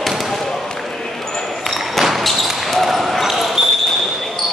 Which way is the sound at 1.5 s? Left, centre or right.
Centre.